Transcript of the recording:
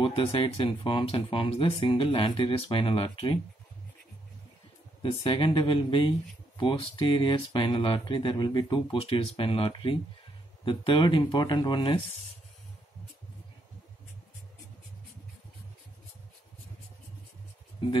Both the sides and forms the single anterior spinal artery. The second will be posterior spinal artery. There will be two posterior spinal artery. The third important one is the